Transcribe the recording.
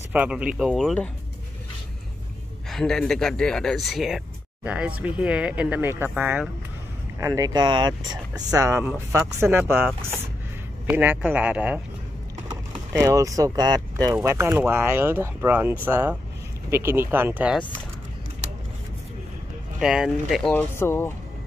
It's probably old. And then they got the others here. Guys, we here in the makeup aisle, and they got some Fox in a Box Pina Colada. They also got the Wet n Wild Bronzer Bikini Contest. Then they also